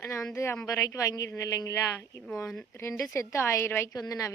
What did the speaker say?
நான் வந்து 50 ரூபாய்க்கு வாங்கியிருந்தேன் இல்லைங்களா? இப்போ ரெண்டும் சேர்த்து 1000 ரூபாய்க்கு வந்து நான்.